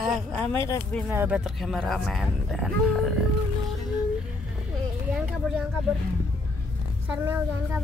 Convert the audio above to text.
I might have been a better cameraman than her. Jangan kabur, jangan kabur. Sarmel, jangan kabur.